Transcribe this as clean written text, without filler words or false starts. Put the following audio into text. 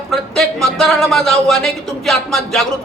प्रत्येक मतदाराला माझं आव्हान आहे की तुमची आत्मा जागृत.